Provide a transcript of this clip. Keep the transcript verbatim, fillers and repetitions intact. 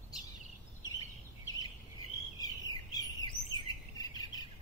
(no speech)